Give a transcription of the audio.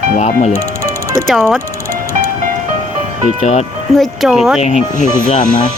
วาร์ปมาเลย จอด เฮ้ยจอร์ด เฮ้ยจอด แจ้งให้คุณทราบนะ